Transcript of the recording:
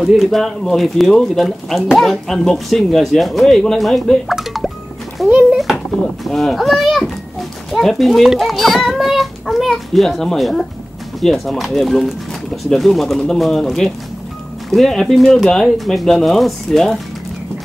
Jadi kita mau review, kita unboxing guys ya. Woi, gua naik-naik deh. Ini. Nah. Ama ya. Happy Meal. Ya, ama ya. Ama ya. Iya, sama ya. Iya, sama. Ya, belum kasih lihat dulu sama teman-teman, oke. Ini Happy Meal guys, McDonald's ya.